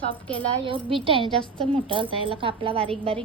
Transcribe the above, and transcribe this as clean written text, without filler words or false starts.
Chop केला. यो bit आहे जास्त मोठा होता, याला कापला बारीक बारीक.